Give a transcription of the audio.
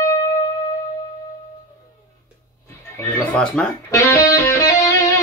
अब यसलाई फास्टमा।